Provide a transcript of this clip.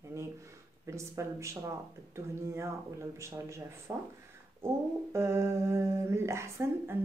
يعني بالنسبة للبشره الدهنية ولا البشرة الجافه. ومن الأحسن.